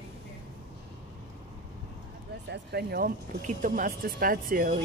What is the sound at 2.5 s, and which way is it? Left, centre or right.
A woman's voice, right.